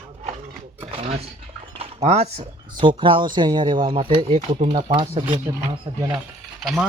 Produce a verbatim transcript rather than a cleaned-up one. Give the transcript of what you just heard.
પાંચ પાંચ છોકરાઓ છે અહીંયા રહેવા માટે. એક કુટુંબના પાંચ સભ્યો છે. પાંચ સભ્યોના તમામ.